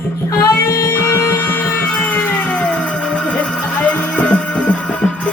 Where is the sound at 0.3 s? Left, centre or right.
Left.